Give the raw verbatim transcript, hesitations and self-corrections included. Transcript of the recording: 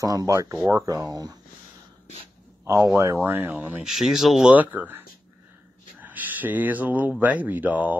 Fun bike to work on all the way around. I mean, she's a looker. She is a little baby doll.